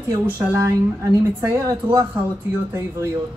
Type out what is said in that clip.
ירושלים, אני מצייר את רוח האותיות העבריות.